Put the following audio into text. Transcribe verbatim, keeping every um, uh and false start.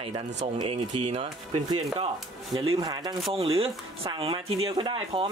ดันทรงเองอีกทีเนาะเพื่อนๆก็อย่าลืมหาดันทรงหรือสั่งมาทีเดียวก็ได้พร้อม